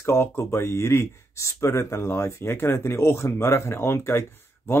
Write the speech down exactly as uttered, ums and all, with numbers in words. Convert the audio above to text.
Skakel by hierdie Spirit and Life. En jy kan dit in die oggend, middag en die aand kyk.